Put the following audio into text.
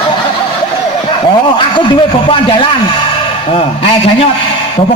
Oh, aku duwe bapak andalan. Ah. Ayo ganyot. Bapak.